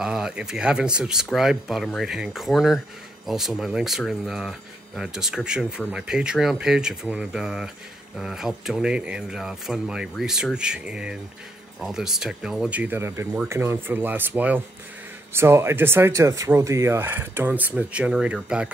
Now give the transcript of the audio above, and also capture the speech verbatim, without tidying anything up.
Uh, if you haven't subscribed, bottom right hand corner. Also, my links are in the uh, description for my Patreon page if you want to uh, uh, help donate and uh, fund my research and all this technology that I've been working on for the last while. So I decided to throw the uh, Don Smith generator back.